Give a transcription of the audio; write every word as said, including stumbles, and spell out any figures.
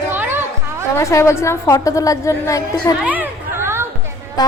তো আমরা সবাই বলছিলাম ফটো তোলার জন্য একটুখানি।